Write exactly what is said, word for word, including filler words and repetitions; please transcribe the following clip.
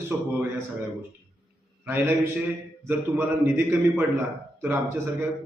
सोपवावं ह्या सगळ्या गोष्टी. राहिला विषय, जर तुम्हाला निधी कमी पडला तर आमच्यासारख्या.